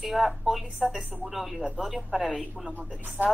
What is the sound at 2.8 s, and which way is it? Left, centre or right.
Speech, right.